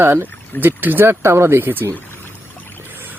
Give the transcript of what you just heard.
যে টিজারটা আমরা দেখেছি।